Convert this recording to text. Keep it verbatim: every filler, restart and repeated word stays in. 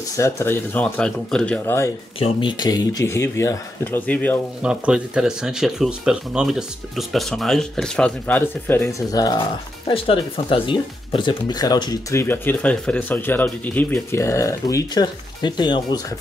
etcétera. E eles vão atrás de um grande herói, que é o Mickey de Rivia. Inclusive, é uma coisa interessante é que os o nome dos, dos personagens, eles fazem várias referências à, à história de fantasia. Por exemplo, o Mickey de Trivia aqui, ele faz referência ao Geralt de Rivia, que é do Witcher. E tem alguns